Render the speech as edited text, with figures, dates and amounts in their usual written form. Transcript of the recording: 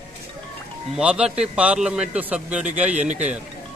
మొదటి పార్లమెంటు సభ్యుడిగా ఎన్నికయ్యారు.